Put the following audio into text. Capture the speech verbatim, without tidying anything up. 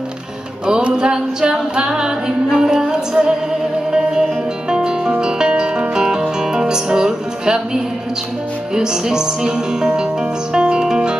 Օտան ճամփան իմ մոռացել, ցուրտ քամի փչում հյուսիսից։